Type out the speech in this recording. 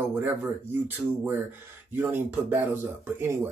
Whatever YouTube where you don't even put battles up. But anyway.